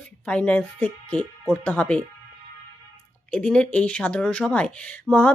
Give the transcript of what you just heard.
Finance থেকে করতে হবে। এদিনের এই সাধারণ সভায় মহা।